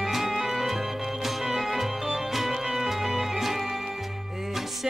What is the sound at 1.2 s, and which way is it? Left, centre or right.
Music, centre.